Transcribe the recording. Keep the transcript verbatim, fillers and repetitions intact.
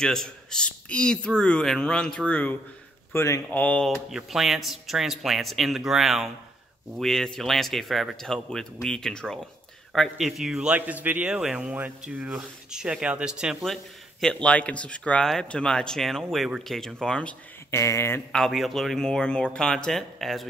Just speed through and run through putting all your plants, transplants in the ground with your landscape fabric to help with weed control. All right, if you like this video and want to check out this template, hit like and subscribe to my channel, Wayward Cajun Farms, and I'll be uploading more and more content as we